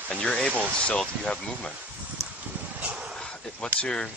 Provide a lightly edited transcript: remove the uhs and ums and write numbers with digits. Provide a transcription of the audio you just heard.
And you're able still, you have movement. What's your